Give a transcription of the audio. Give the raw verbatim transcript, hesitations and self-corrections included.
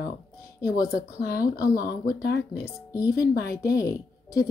It was a cloud along with darkness, even by day, to